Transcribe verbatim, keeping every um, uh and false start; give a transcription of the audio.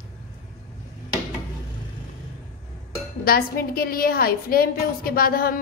दस मिनट के लिए हाई फ्लेम पे। उसके बाद हम।